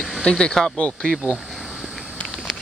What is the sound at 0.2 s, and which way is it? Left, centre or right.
Speech, centre.